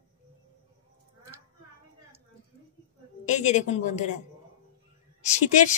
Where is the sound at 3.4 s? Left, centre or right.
Centre.